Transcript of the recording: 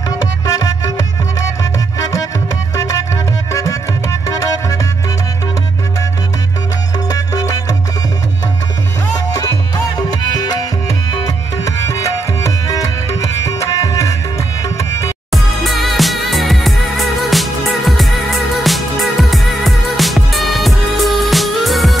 (no speech)